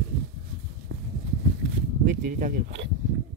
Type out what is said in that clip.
ウエット入れてあげるか。